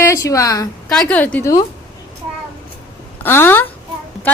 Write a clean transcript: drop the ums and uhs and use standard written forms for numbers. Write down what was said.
शिवा, काय करते तू? आ?